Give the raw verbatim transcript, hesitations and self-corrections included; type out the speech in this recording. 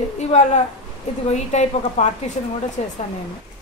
ఇవాళ ఇదిగో ఈ టైప్ ఒక పార్టీషన్ కూడా చేశాను నేను.